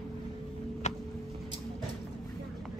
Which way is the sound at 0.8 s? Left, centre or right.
Left.